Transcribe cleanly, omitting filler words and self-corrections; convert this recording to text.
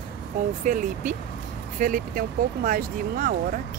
Com o Felipe. Felipe tem um pouco mais de uma hora.